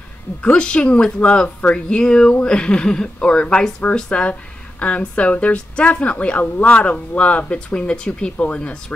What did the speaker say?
Gushing with love for you, or vice versa. So there's definitely a lot of love between the two people in this.